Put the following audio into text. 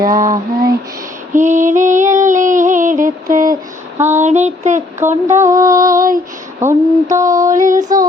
ஏனையள்ளி எடுத்து அணைத்து கொண்டாய், உன் தோளில்.